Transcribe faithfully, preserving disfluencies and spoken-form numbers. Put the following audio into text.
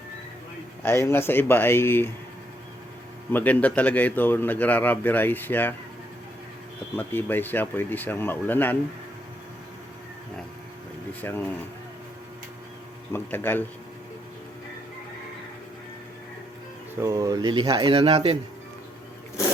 Ayon nga sa iba ay maganda talaga ito, nagra-rubberize siya at matibay siya, pwede siyang maulanan. Yan, pwede siyang magtagal. So lilihain na natin.